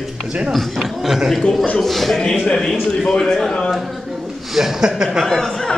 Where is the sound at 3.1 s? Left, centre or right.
Centre.